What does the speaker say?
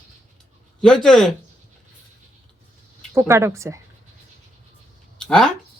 কি হয়েছে? পোকা ঢুকছে। হ্যাঁ।